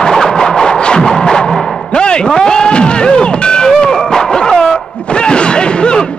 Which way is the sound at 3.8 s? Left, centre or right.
Centre.